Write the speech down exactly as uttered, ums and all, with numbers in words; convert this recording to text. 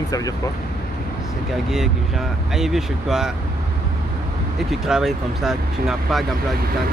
Ça veut dire quoi? C'est-à-dire que genre, arriver chez toi et tu travailles comme ça, tu n'as pas d'emploi du temps.